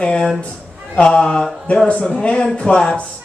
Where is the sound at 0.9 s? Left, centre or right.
Centre.